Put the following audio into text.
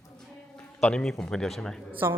ตอนนี้มีผมคนเดียวใช่ไหม สอง